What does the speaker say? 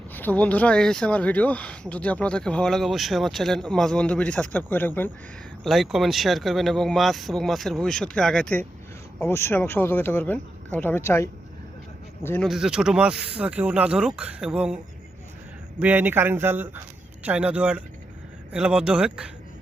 তো বন্ধুরা, এই হচ্ছে আমার ভিডিও। যদি আপনাদেরকে ভালো লাগে অবশ্যই আমার চ্যানেল মাছ বন্ধু বিডি সাবস্ক্রাইব করে রাখবেন, like comment share করবেন এবং মাছ এবং মাছের ভবিষ্যৎকে আগাইতে অবশ্যই আমাকে সহযোগিতা করবেন। কারণ আমি চাই যে নদীতে ছোটো মাছ কেউ না ধরুক এবং বেআইনি কারেন্ট জাল, চায়না দোয়ার এগুলো বন্ধ হোক।